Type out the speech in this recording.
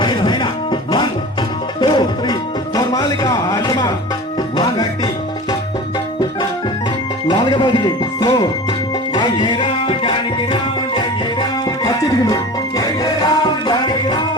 1 2 3 4 మాలిక 1 లాలుగా బయటికి స్లో. జయ రామ్ జానకి రామ్ జయ రామ్. పచ్చిటికలు. జయ రామ్ జానకి రామ్.